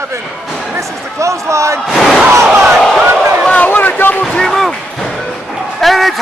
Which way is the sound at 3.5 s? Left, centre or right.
Left.